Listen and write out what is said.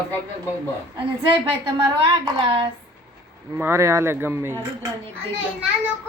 અને જયભાઈ, તમારો આ ગ્લાસ. મારે હાલે ગમે ઈ. આ રુદ્રને એક દઈ દો. નાનો.